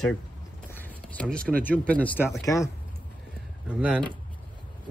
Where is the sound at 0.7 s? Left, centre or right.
Centre.